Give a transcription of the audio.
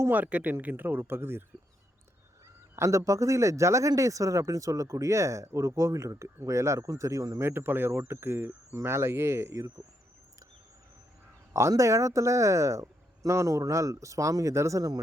Market என்கின்ற ஒரு பகுதி இருக்குது. அந்த பகுதியில் ஜலகண்டேஸ்வரர் அப்படின்னு சொல்லக்கூடிய ஒரு கோவில் இருக்குது. உங்கள் எல்லாருக்கும் தெரியும். அந்த மேட்டுப்பாளையம் ரோட்டுக்கு மேலேயே இருக்கும். அந்த இடத்துல நான் ஒரு நாள் சுவாமியை தரிசனம்.